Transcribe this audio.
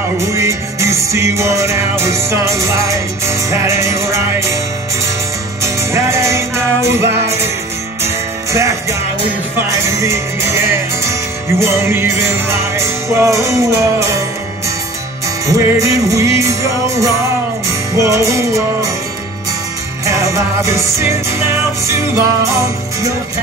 Week, you see 1 hour sunlight. That ain't right. That ain't no life. That guy, when you find him in the end, you won't even like. Whoa, whoa. Where did we go wrong? Whoa, whoa. Have I been sitting out too long? No.